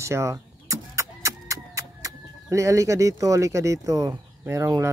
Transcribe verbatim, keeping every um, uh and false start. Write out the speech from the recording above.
Siya. Ali, ali ka dito, ali ka dito. Merong.